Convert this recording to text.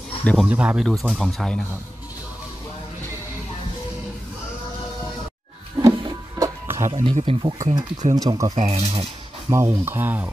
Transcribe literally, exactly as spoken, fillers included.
เดี๋ยวผมจะพาไปดูโซนของใช้นะครับ ครับ อันนี้ก็เป็นพวกเครื่องเครื่องชงกาแฟนะครับ หม้อหุงข้าว